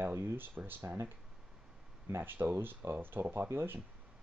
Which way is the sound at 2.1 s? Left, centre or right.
Right.